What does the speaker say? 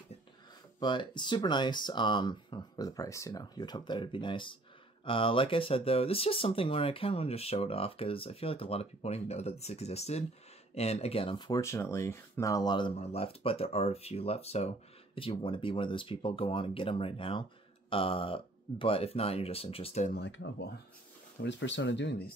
But super nice, for the price, you know, you would hope that it'd be nice. Like I said, though, this is just something where I kind of want to just show it off because I feel like a lot of people don't even know that this existed. And again, unfortunately, not a lot of them are left, but there are a few left. So if you want to be one of those people, go on and get them right now. But if not, you're just interested in like, oh, well, what is Persona doing these